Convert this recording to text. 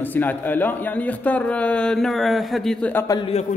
صناعة آلة، يعني يختار نوع حديد أقل يكون.